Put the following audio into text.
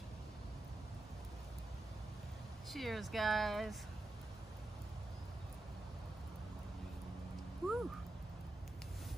Cheers, guys. Woo.